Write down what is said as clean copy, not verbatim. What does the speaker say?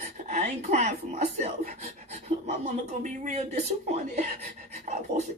I ain't crying for myself. My mama gonna be real disappointed. I supposed to.